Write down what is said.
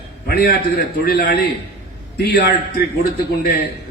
பணியாற்றுகிற தொழிலாளி டீ ஆற்றி கொடுத்து கொண்டே.